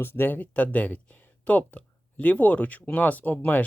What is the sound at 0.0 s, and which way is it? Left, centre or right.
Speech, left.